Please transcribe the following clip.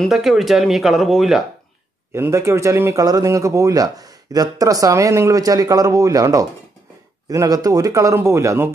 എന്തൊക്കെ ഒഴിച്ചാലും ഈ കളർ പോവില്ല. എന്തൊക്കെ ഒഴിച്ചാലും ഈ കളർ നിങ്ങൾക്ക് പോവില്ല. ഇത് എത്ര സമയം നിങ്ങൾ വെച്ചാൽ ഈ കളർ പോവില്ല. കണ്ടോ, ഇതിനകത്ത് ഒരു കളറും പോവില്ല.